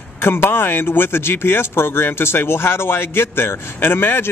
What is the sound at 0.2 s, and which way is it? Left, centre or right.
Speech, left.